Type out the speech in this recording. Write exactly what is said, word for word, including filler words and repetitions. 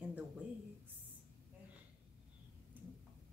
In the wigs.